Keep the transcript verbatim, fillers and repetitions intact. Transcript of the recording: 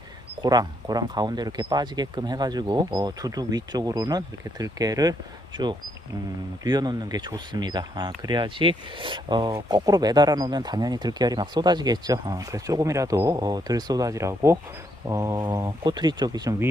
고랑, 고랑 가운데 이렇게 빠지게끔 해가지고 어, 두둑 위쪽으로는 이렇게 들깨를 쭉 음, 뉘어 놓는 게 좋습니다. 아, 그래야지 어, 거꾸로 매달아 놓으면 당연히 들깨알이 막 쏟아지겠죠. 어, 그래서 조금이라도 어, 덜 쏟아지라고 어, 꼬투리 쪽이 좀 위.